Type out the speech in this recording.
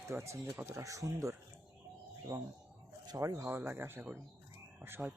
দেখতে পাচ্ছেন যে কতটা সুন্দর এবং সবারই ভালো লাগে আশা করি। আর সবাই।